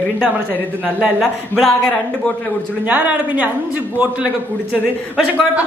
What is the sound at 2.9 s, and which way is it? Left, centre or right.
A man's voice, centre.